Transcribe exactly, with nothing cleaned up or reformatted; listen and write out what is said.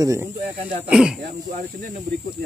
Untuk yang akan datang ya, untuk hari Senin yang berikutnya.